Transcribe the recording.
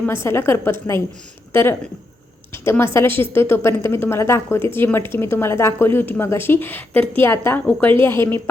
मसाला करपत नाही. तर इथं मसाला शिजतोय तोपर्यंत मी तुम्हाला दाखवते. जी मटकी मी तुम्हाला दाखवली होती मगाशी, तर ती आता उकळली आहे. मी.